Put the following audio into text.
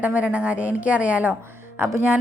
വരണ കാര്യം എനിക്കറിയാലോ. അപ്പോൾ ഞാൻ